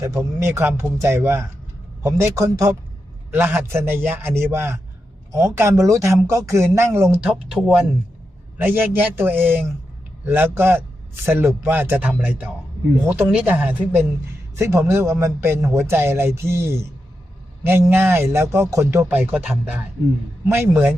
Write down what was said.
แต่ผมมีความภูมิใจว่า ผมได้ค้นพบ รหัสนัยยะอันนี้ว่า อ๋อการบรรลุธรรมก็คือนั่งลงทบทวน และแยกแยะตัวเอง แล้วก็สรุปว่าจะทำอะไรต่อโอ้โหตรงนี้ต่างหากซึ่งผมรู้สึกว่ามันเป็นหัวใจอะไรที่ ง่ายๆ แล้วก็คนทั่วไปก็ทำได้ ไม่เหมือน